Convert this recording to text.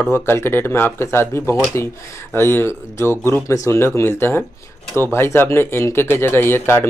हुआ कल के डेट में आपके साथ भी बहुत ही जो ग्रुप में सुनने को मिलता है। तो भाई साहब ने इनके के जगह ये कार्ड।